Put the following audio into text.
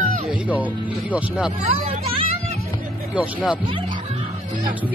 Yeah, he gonna snap you. He gonna snap you.